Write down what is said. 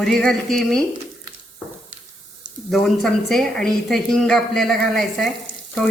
मोहरी घालते मी 2 चमचे आणि इथे हिंग आपल्याला घालायचा आहे. तो.